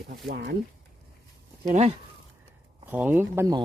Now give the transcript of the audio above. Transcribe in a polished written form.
ผักหวาน ใช่ไหม ของบ้านหมอ